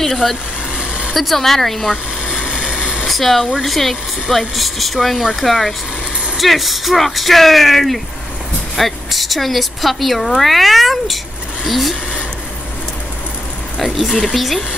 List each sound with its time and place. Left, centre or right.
0.0 s speech: centre
0.7 s a sound: right
1.1 s a woman's voice: centre
2.4 s a sound: centre
3.1 s a woman's voice: centre
14.0 s a woman's voice: centre